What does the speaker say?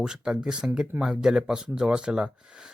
शकता, अगदी संगीत महाविद्यालयापासून जवळ असलेला.